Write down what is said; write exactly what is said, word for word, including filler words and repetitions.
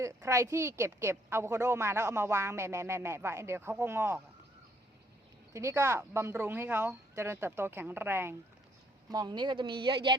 ใครที่เก็บเก็บอะโวคาโดมาแล้วเอามาวางแหม่แหม่แหม่แหม่ไว้เดี๋ยวเขาก็งอก ทีนี้ก็บำรุงให้เขาเจริญเติบโตแข็งแรง หม่องนี้ก็จะมีเยอะแยะ